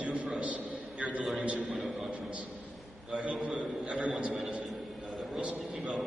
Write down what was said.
Do for us here at the Learning 2.0 conference. I hope for everyone's benefit that we're all speaking about.